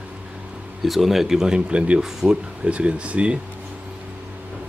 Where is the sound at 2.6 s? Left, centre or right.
Right.